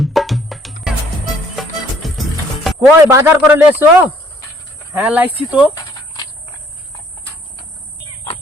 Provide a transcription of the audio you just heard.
কই বাজার করে লেসো? হ্যাঁ, লাইছি তো।